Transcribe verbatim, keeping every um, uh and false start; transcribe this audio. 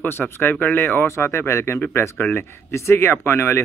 को सब्सक्राइब कर ले और साथ ही बेल आइकन भी प्रेस कर लें, जिससे कि आपको आने वाली।